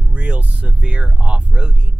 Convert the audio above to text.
Real severe off-roading.